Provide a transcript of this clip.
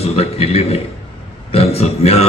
सुद्धा केली नाही. त्यांचं ज्ञान.